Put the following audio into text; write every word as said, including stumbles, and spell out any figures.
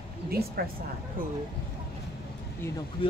This ปราสาท who you know.